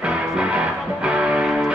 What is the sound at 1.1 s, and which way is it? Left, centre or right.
Music, centre.